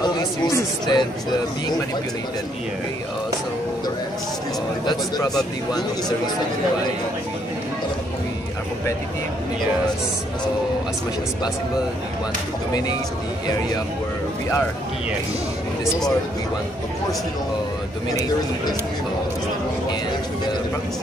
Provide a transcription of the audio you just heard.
Always resisted being manipulated. Okay, so that's probably one of the reasons why we are competitive, because as much as possible we want to dominate the area where we are. In the sport, we want to dominate it, and